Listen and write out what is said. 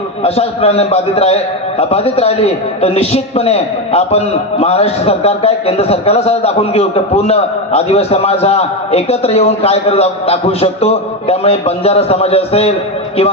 अशाच प्रमाणे बाधित राहिली तर निश्चितपणे आपण महाराष्ट्र सरकार काय, केंद्र सरकारला सुद्धा दाखवून घेऊ की पूर्ण आदिवासी समाज हा एकत्र येऊन काय दाखवू शकतो. त्यामुळे बंजारा समाज असेल किंवा.